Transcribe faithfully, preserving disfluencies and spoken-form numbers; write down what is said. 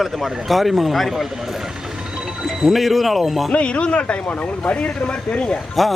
மாடு. காரிமங்கலம். காரிமங்கலத்து மாடு. இன்னும் இருபது நாள் ஆகுமா? இன்னும் இருபது நாள் டைம் ஆகும். உங்களுக்கு மடி இருக்கிற மாதிரி தெரியுங்க. ஆ.